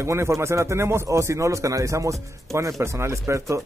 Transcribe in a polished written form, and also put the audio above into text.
Alguna información la tenemos o si no los canalizamos con el personal experto.